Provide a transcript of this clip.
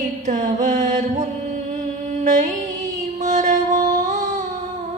தவர் உன்னை மறவா.